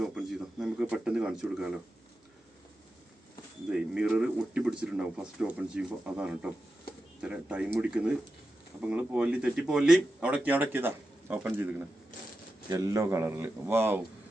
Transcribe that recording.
Open ചെയ്തോ, നമുക്ക് പെട്ടെന്ന് കാണിച്ചു കൊടുക്കാമല്ലോ. ഇതേ മിറർ ഒട്ടി പിടിച്ചിട്ടുണ്ടാവും ഫസ്റ്റ് ഓപ്പൺ ചെയ്യുമ്പോൾ, അതാണ് കേട്ടോ ഇത്ര ടൈം പിടിക്കുന്നത്. അപ്പം നിങ്ങൾ പോലി തെറ്റിപ്പോലി. അവിടേക്ക് ഇതാ ഓപ്പൺ ചെയ്തിരിക്കണേ യെല്ലോ കളറിൽ. വാവ്.